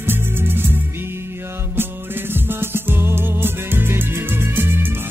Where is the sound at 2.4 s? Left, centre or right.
Right.